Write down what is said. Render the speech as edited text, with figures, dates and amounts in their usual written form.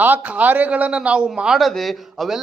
ಆ ಕಾರ್ಯಗಳನ್ನು ನಾವು ಮಾಡದೆ ಅವೆಲ್ಲ.